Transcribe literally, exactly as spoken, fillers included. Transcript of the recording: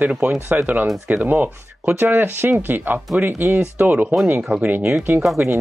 てるポイントサイトなんですけども、こちらね、新規アプリインストール、本人確認、入金確認。